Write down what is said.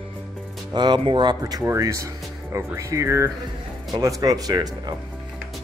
More operatories over here, but let's go upstairs now.